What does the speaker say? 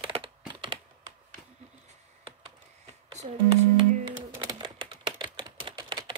So there's a new.